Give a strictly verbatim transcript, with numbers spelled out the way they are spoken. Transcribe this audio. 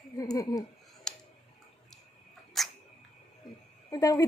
Udang.